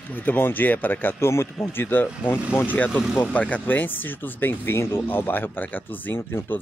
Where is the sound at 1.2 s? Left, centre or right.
Left.